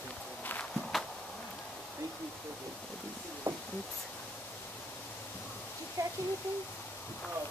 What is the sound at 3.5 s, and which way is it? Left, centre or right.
Speech, right.